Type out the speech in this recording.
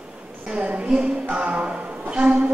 เชิญพี่ ท่านผู้